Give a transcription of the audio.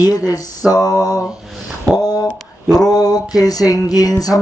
이해됐어? 요렇게 생긴